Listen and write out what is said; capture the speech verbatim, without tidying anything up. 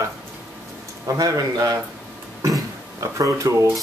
I'm having uh, a Pro Tools.